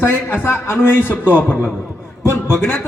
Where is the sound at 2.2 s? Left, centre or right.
Left.